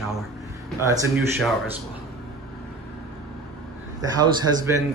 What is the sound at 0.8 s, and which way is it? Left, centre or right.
Speech, centre.